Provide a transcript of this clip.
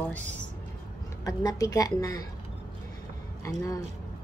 Pag napiga na, ano,